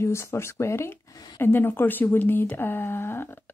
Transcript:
Use for squaring. And then of course you will need a